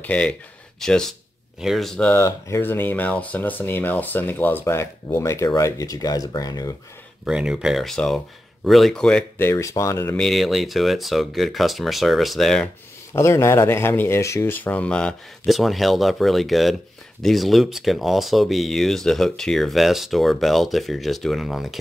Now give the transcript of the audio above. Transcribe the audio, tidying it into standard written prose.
hey, just here's an email, send us an email, send the gloves back, we'll make it right, get you guys a brand new pair. So really quick, they responded immediately to it, so good customer service there. Other than that, I didn't have any issues from this one held up really good. These loops can also be used to hook to your vest or belt if you're just doing it on the